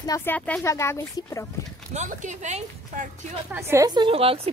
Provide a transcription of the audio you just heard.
Não, você até joga água em si próprio. No ano que vem, partiu, tá. Você jogou água em si.